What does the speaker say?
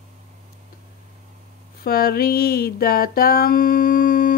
Faridatan.